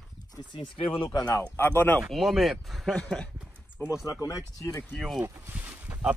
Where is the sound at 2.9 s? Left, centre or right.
Centre.